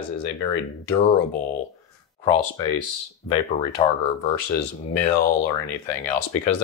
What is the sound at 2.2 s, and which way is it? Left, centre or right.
Speech, left.